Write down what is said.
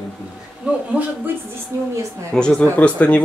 Ну, может быть, здесь неуместная Может, вы просто не